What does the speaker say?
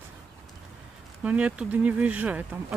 Но они оттуда не выезжают. Там.